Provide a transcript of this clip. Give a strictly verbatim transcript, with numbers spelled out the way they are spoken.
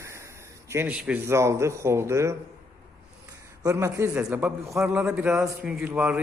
Geniş bir zaldır, xoldur. Hörmətli izləyicilər, bax yuxarılara biraz yüngülvarı.